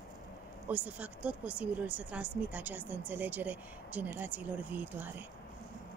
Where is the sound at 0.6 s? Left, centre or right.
Centre.